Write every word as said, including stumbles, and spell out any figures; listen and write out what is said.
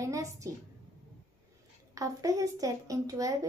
Dynasty. After his death in twelve.